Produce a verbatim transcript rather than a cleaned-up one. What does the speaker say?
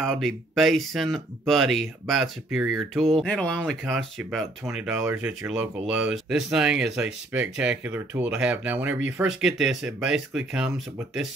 The Basin Buddy by Superior Tool. It'll only cost you about twenty dollars at your local Lowe's. This thing is a spectacular tool to have. Now, whenever you first get this, it basically comes with this